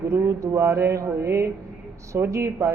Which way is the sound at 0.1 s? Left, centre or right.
Right.